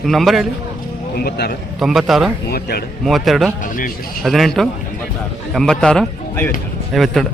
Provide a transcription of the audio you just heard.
ನಿಮ್ಮ ನಂಬರ್ ಹೇಳಿ. 96. 96. 32. 32. 18. 18. 86. 86. 52. 52.